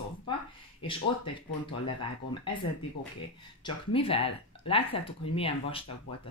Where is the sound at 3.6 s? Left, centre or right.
Centre.